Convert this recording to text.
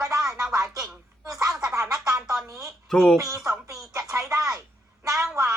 ก็ได้นางหวาเก่ง คือสร้างสถานการณ์ตอนนี้ ถูก ปี2 ปีจะใช้ได้ นางหวา